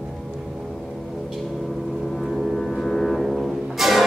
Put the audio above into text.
(no speech)